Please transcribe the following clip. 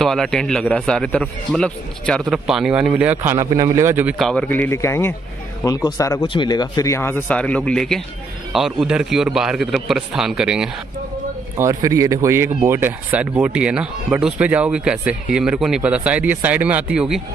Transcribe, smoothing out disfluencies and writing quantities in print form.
वाला टेंट लग रहा है सारे तरफ, मतलब चारों तरफ पानी वानी मिलेगा, खाना पीना मिलेगा, जो भी कांवड़ के लिए लेके आएंगे उनको सारा कुछ मिलेगा। फिर यहाँ से सारे लोग लेके और उधर की ओर बाहर की तरफ प्रस्थान करेंगे। और फिर ये देखो, ये एक बोट है, शायद बोट ही है ना, बट उस पर जाओगे कैसे ये मेरे को नहीं पता, शायद ये साइड में आती होगी।